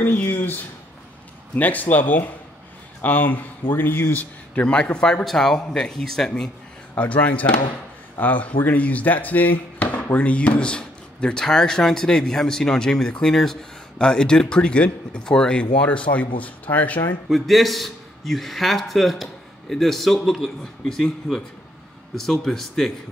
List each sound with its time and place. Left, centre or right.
0.0 s a man's voice: left
4.9 s speech: centre
7.0 s speech: left
17.3 s a man's voice: centre